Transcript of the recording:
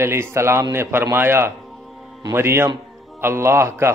अलैहिस्सलाम ने फरमाया, मरियम, अल्लाह का।